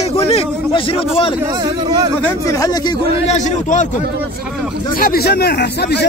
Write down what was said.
يقول لك واجريو طوالك، فهمتي؟ بحال كيقول لنا اجريو طوالكم. صحاب الجماعة، صحاب الجماعة.